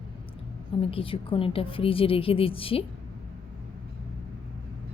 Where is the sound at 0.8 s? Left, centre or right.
Left.